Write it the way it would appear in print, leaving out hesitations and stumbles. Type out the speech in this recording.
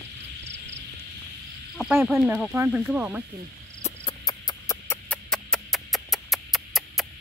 เอาไปให้เพิ่นแหม พ่อควานเพิ่นคือบ่ออกมากิน